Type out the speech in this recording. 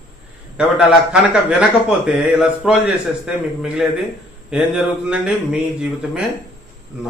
కాబట్టి అలా కనుక వినకపోతే ఇలా స్క్రోల్ చేసేస్తే మీకు మిగిలేది ఏం జరుగుతుందండి? మీ జీవితమే.